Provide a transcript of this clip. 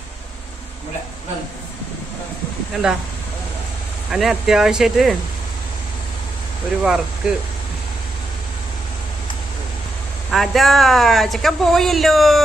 കണ്ടാ, അതിന് അത്യാവശ്യമായിട്ട് ഒരു വർക്ക്. അതാ ചെക്കൻ പോയല്ലോ.